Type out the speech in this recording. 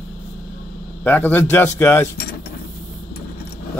Back at the desk, guys.